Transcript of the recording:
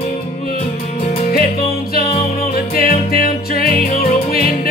Headphones on a downtown train or a window.